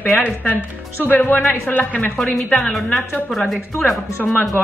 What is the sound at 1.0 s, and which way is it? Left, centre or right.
Speech, left.